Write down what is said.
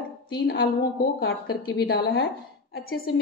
3 आलूओं को काट करके भी डाला है। अच्छे से।